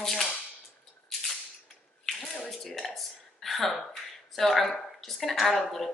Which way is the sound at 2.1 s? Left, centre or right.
Centre.